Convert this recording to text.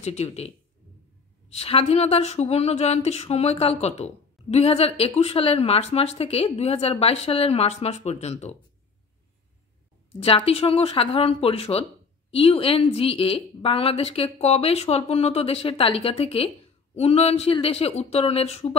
ইনস্টিটিউটে। স্বাধীনতার সুবর্ণ জয়ন্তীর সময়কাল কত? 2021 সালের মার্চ মাস থেকে 2022 সালের মার্চ মাস পর্যন্ত। জাতিসংঘ সাধারণ পরিষদ UNGA বাংলাদেশকে কবে স্বল্পোন্নত দেশের তালিকা থেকে উন্নয়নশীল দেশে উত্তরণের